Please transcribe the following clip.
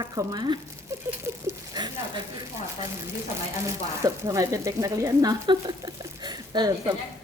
กเข้ามา เราไปคิดฮอดตอนอยู่สมัยอนุบาล สมัยเป็นเด็กนักเรียนเนาะ เออ